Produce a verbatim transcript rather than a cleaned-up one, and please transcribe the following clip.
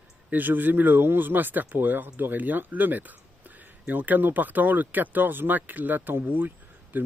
Et je vous ai mis le onze Master Power d'Aurélien Lemaître. Et en canon partant, le quatorze Mac Latambouille de